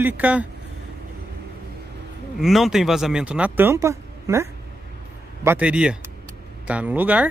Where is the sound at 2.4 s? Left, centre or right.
Centre.